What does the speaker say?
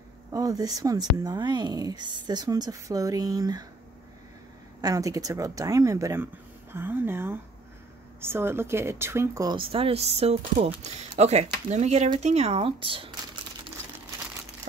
Oh, this one's nice. This one's a floating, I don't think it's a real diamond, but I don't know. So look at it, twinkles. That is so cool. Okay, let me get everything out.